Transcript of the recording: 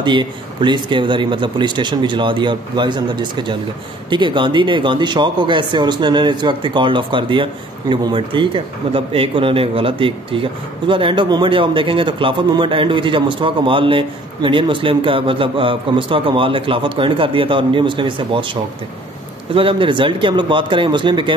दिए पुलिस के उधर ही, मतलब पुलिस स्टेशन भी जला दिया और 22 अंदर जिसके जल गए, ठीक है। गांधी शॉक हो गया इससे और उसने इस वक्त कॉल ऑफ कर दिया ये मूवमेंट, ठीक है, मतलब एक उन्होंने गलत ही, ठीक है। उसके बाद end of movement जब हम देखेंगे तो खिलाफत मूवमेंट एंड हुई थी जब मुस्तफ़ा कमाल ने इंडियन मुस्लिम का मतलब मुस्तफ़ा कमाल ने खिलाफत को एंड कर दिया था और इंडियन मुस्लिम इससे बहुत शौक थे। इस बाद हमने रिजल्ट की हम लोग बात करेंगे, मुस्लिम बिकेम।